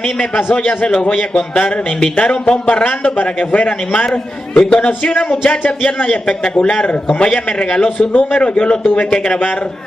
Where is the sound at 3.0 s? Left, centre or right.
Left.